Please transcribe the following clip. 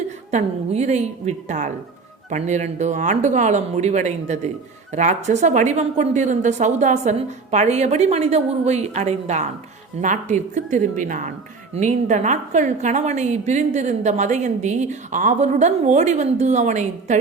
தன் உயிரை விட்டாள். 12 ஆண்டுகாலம் முடிவடைந்தது. ராட்சச வடிவம் கொண்டிருந்த சௌதாசன் பழையபடி மனித உருவை அடைந்தான். நாட்டிற்கு திரும்பினான். நீண்ட நாட்கள் கணவனை பிரிந்திருந்த மதயந்தி ஆவலுடன் ஓடி வந்து அவனை